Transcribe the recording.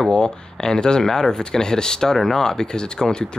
And it doesn't matter if it's going to hit a stud or not because it's going through